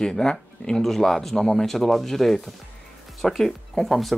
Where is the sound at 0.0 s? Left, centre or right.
Centre.